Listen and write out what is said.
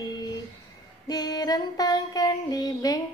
Direntangkan di.